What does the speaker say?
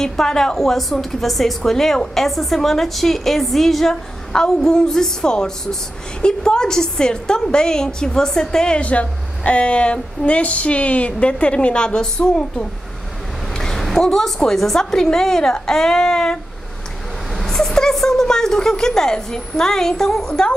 Para o assunto que você escolheu, essa semana te exija alguns esforços. E pode ser também que você esteja neste determinado assunto com duas coisas. A primeira é se estressando mais do que o que deve, né? Então dá